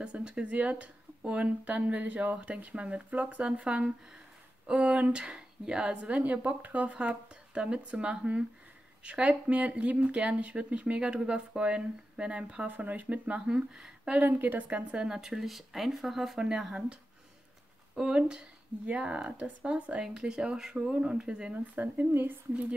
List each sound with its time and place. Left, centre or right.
0.0 s speech: right
13.6 s speech: centre
14.1 s speech: right
15.0 s speech: centre
16.3 s speech: centre
21.7 s speech: right